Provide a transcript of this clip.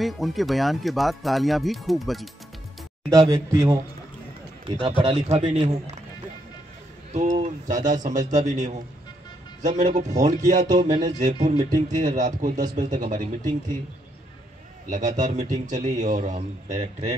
उनके बयान के बाद तालियां भी खूब बजी। सीधा व्यक्ति हूँ, इतना पढ़ा लिखा भी नहीं हूँ, तो ज़्यादा समझता भी नहीं हूँ। जब मेरे को फ़ोन किया तो मैंने जयपुर मीटिंग थी, रात को 10 बजे तक हमारी मीटिंग थी, लगातार मीटिंग चली और हम मेरे ट्रेन।